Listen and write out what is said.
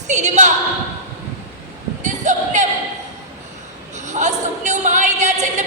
Cinema എന്റെ സ്വപ്നം. ആ സ്വപ്നവുമായി ഞാൻ ചെന്ന.